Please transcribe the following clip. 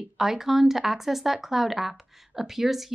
The icon to access that cloud app appears